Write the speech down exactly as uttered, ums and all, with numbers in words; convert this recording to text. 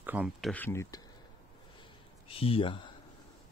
Kommt der Schnitt hier.